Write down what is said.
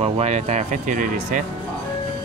Wipe data factory reset.